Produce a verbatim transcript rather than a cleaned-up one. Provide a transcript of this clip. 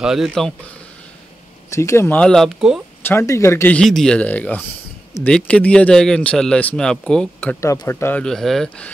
दिखा देता हूँ, ठीक है। माल आपको छांटी करके ही दिया जाएगा, देख के दिया जाएगा इंशाल्लाह। इसमें आपको खट्टा फटा जो है।